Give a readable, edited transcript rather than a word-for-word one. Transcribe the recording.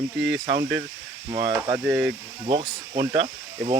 MT সাউন্ডের তার যে বক্স কোনটা এবং।